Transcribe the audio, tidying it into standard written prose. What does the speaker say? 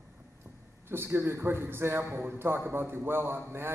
Just to give you a quick example, we talk about the well out in